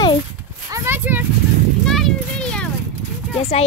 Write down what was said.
Adventure, you're not even videoing. Yes, I